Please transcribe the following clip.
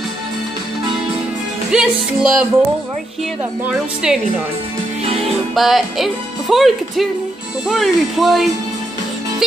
This level right here that Mario's standing on. But before we continue, before we play,